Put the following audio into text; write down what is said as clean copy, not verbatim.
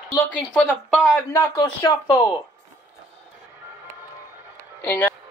Looking for the 5 knuckle shuffle. And